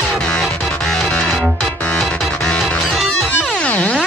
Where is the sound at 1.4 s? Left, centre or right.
Centre.